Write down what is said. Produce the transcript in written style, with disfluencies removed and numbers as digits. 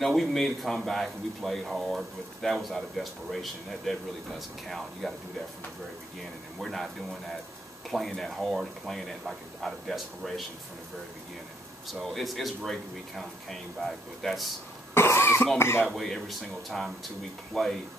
We made a comeback and we played hard, but that was out of desperation. That really doesn't count. You got to do that from the very beginning, and we're not doing that, playing that hard and playing it like out of desperation from the very beginning. So it's great that we kind of came back, but it's going to be that way every single time until we play.